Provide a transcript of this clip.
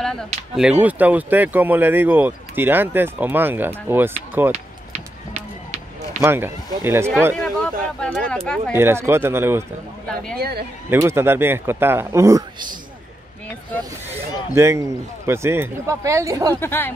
¿Le gusta a usted, como le digo, tirantes o mangas? O escote. Manga. Y el escote. Y el escote no le gusta. También. Le gusta andar bien escotada. Uy. Bien escote. Bien, pues sí. Un papel, dijo.